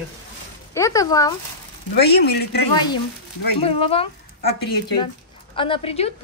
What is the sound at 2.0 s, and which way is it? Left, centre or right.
Speech, left.